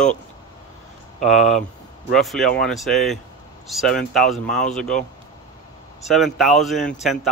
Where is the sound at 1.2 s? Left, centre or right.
Centre.